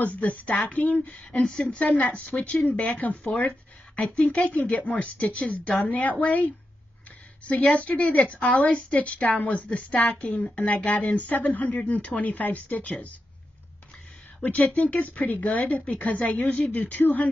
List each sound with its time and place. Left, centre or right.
0.0 s a woman's voice: left
1.4 s a woman's voice: centre
7.7 s a woman's voice: left
11.1 s speech: left
14.4 s a woman's voice: left